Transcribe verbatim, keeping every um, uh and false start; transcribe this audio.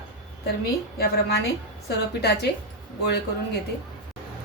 तर मी याप्रमाणे सर्व पिठाचे गोळे करून घेते.